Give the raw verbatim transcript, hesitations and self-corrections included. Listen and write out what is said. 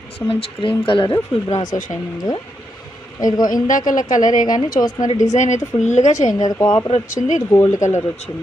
So మంచి cream colour, full brasso shining. ఇదిగో ఇందాకలా కలరే కానీ చూస్తున్నారు, డిజైన్ అయితే ఫుల్గా చేంజ్. అది కాపర్ వచ్చింది, ఇది గోల్డ్ కలర్ వచ్చింది.